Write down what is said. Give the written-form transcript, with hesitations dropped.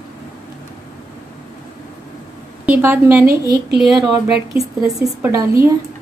के बाद मैंने एक लेयर और ब्रेड की इस तरह से इस पर डाली है।